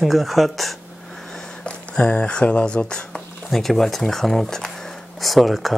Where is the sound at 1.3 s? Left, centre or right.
Centre.